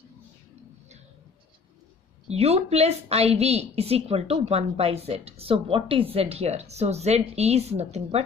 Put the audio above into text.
U plus IV is equal to 1 by Z. So what is Z here? So Z is nothing but